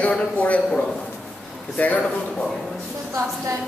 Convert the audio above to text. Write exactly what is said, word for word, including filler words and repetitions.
এগারোটার পরে আর পড়াবো না, কিন্তু এগারোটা পর্যন্ত পড়াবো। Class time.